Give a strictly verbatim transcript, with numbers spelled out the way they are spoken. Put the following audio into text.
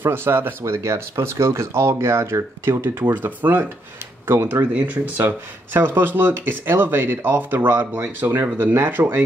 Front side, that's the way the guide is supposed to go, because all guides are tilted towards the front going through the entrance. So that's how it's supposed to look. It's elevated off the rod blank, so whenever the natural angle